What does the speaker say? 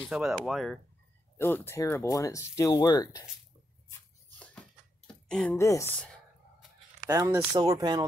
You can tell by that wire, it looked terrible and it still worked. And this, found this solar panel.